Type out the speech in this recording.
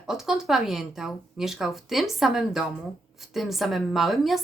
Odkąd pamiętał, mieszkał w tym samym domu, w tym samym małym miasteczku.